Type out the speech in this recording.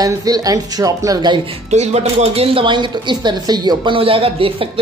Pencil and sharpener guys. तो इस button को अगेन दबाएंगे तो इस तरह से ये ओपन हो जाएगा, देख सकते।